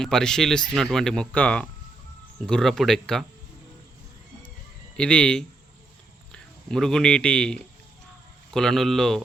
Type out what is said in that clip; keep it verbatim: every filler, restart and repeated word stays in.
పరిశీలిస్తున్నటువంటి మొక్క గుర్రపు డెక్క. ఇది మురుగునీటి కొలనుల్లో.